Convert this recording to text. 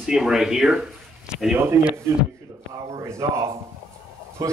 See them right here. And the only thing you have to do is make sure the power is off. Push.